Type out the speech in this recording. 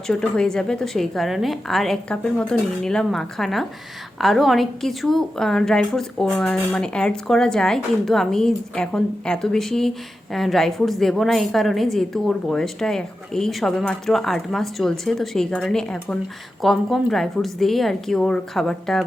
ছোটো হয়ে যাবে, তো সেই কারণে আর এক কাপের মতো নিয়ে নিলাম মাখানা। আরও অনেক কিছু ড্রাই ফ্রুটস মানে অ্যাডস করা যায়, কিন্তু আমি এখন এত বেশি ড্রাই ফ্রুটস দেবো না এই কারণে, যেহেতু ওর বয়সটা এই সবেমাত্র 8 মাস চলছে, তো সেই কারণে এখন কম কম ড্রাই ফ্রুটস দিয়েই আর কি ওর খাবারটা।